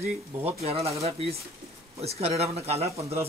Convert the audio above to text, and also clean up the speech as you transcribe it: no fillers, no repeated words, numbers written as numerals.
जी बहुत प्यारा लग रहा है पीस। इसका रेट हमने निकाला है 1500।